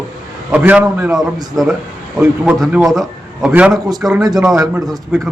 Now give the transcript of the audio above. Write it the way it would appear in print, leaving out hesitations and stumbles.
ಅಭಿಯಾನವನ್ನು ಏನು ಆರಂಭಿಸಿದ್ದಾರೆ, ಅವರಿಗೆ ತುಂಬ ಧನ್ಯವಾದ. ಅಭಿಯಾನಕ್ಕೋಸ್ಕರನೇ ಜನ ಹೆಲ್ಮೆಟ್ ಧರಿಸಬೇಕಂತ.